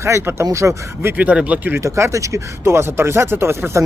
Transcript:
Потому що ви, підари, блокуєте карточки, то у вас авторизація, то у вас представник.